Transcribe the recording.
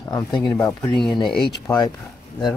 I'm thinking about putting in a H-pipe. That